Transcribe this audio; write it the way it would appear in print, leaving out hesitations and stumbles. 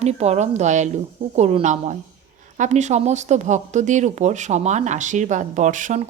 আপনি পরম দয়ালু ও করুণাময়। আপনি সমস্ত ভক্তদের উপর সমান আশীর্বাদ বর্ষণ।